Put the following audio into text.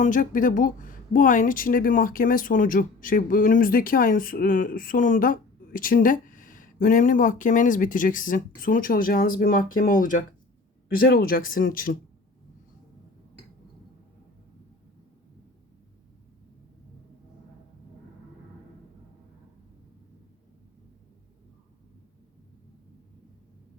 Bir de bu ayın içinde bir mahkeme sonucu, önümüzdeki ayın sonunda içinde önemli mahkemeniz bitecek sizin. Sonuç alacağınız bir mahkeme olacak. Güzel olacak sizin için.